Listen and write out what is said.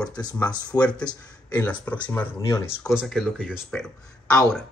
Cortes más fuertes en las próximas reuniones, cosa que es lo que yo espero. Ahora,